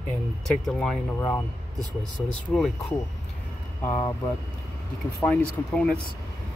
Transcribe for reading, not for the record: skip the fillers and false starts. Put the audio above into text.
And take the line around this way. So it's really cool. But you can find these components.